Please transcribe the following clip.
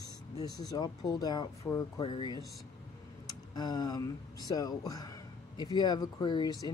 This is all pulled out for Aquarius. So if you have Aquarius.